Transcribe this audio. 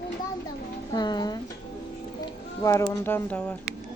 Bundan da var. Hı. Var, ondan da var.